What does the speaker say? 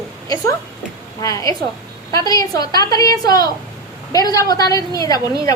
এসো, হ্যাঁ এসো, তাড়াতাড়ি এসো, তাড়াতাড়ি এসো, বেরো যাবো, তাহলে নিয়ে যাবো, নিয়ে যাবো।